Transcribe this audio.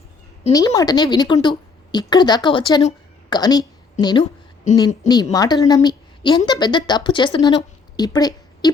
నీ మాటనే వినుకుంటూ ఇక్కడ దాకా వచ్చాను. కానీ నేను నీ మాటలు నమ్మి ఎంత పెద్ద తప్పు చేస్తున్నానో ఇప్పుడే.